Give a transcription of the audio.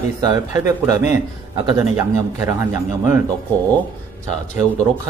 다리살 800g에 아까 전에 양념 계량한 양념을 넣고 자, 재우도록.